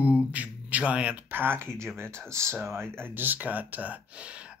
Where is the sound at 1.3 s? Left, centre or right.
Right.